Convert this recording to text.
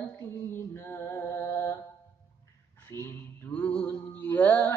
آتنا في الدنيا.